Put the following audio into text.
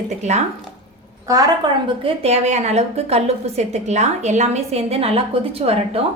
சேர்த்துக்கலாம். காரக்குழம்புக்கு தேவையான அளவுக்கு கல்லுப்பு சேர்த்துக்கலாம். எல்லாமே சேர்ந்து நல்லா கொதிச்சு வரட்டும்.